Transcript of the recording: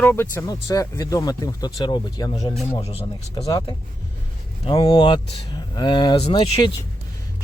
Робиться, ну, це відомо тим, хто це робить. Я, на жаль, не можу за них сказати. От. Значить,